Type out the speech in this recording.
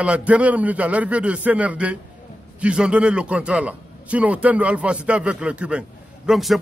À la dernière minute, à l'arrivée de CNRD, qu'ils ont donné le contrat là. Sinon, au temps de Alpha, c'était avec les Cubains. Donc c'est